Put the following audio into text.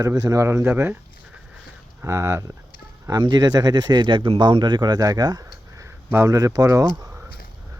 পিছনে বাড়ানো যাবে। আর আমি যেটা দেখাইতেছি এটা একদম বাউন্ডারি করা জায়গা, বাউন্ডারির পরও।